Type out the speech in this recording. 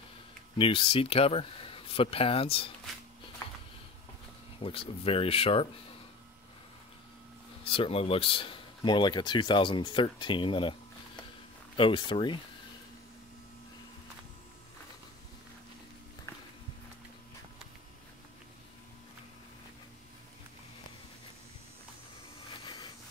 New seat cover, foot pads. Looks very sharp. Certainly looks more like a 2013 than a 03.